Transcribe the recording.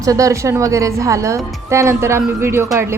आमचं दर्शन वगैरे झालं, त्यानंतर आम्ही व्हिडिओ काढले.